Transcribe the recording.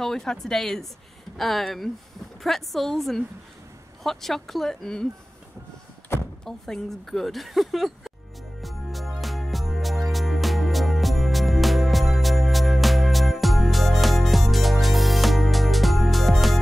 All we've had today is pretzels and hot chocolate and all things good.